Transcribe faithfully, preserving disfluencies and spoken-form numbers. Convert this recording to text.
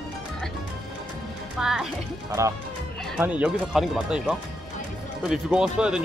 Bye. 가라. 아니, 여기서 가는 게 맞다니까? 근데 if you go outside, then.